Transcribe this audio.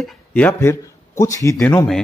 या फिर कुछ ही दिनों में।